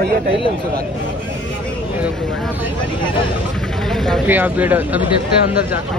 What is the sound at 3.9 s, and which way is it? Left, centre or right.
Speech, centre.